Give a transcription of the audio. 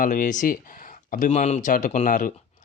వేసి అభిమానం చాటుకున్నారు.